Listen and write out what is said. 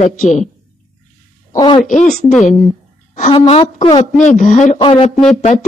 सकें। और इस दिन हम आपको अपने घर और अपने पति।